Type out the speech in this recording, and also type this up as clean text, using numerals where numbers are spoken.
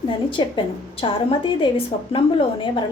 చెప్పెను. చారుమతీదేవి స్వప్నంబులోనే.